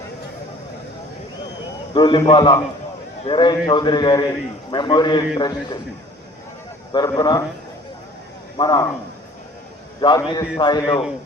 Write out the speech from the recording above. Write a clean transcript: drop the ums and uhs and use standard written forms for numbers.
ధూళిపాల వీరయ్య చౌదరి గారి memorial trust తరపున మన జాతీయ స్థాయిలో.